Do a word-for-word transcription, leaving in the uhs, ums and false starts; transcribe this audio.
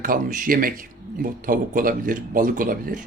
Kalmış yemek, bu tavuk olabilir, balık olabilir.